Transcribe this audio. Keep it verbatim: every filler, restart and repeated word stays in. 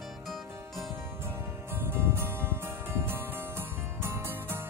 (no speech)